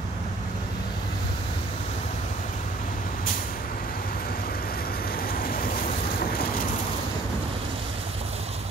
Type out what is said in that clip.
(no speech)